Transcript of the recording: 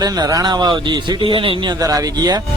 રાણાવાવ જે સિટી છે ને એની અંદર આવી ગયા.